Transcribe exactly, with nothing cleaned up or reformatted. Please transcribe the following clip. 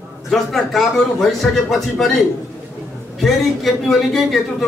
जस्ता कामहरू भइसकेपछि पनि फेरि केपी ओलीकै नेतृत्व।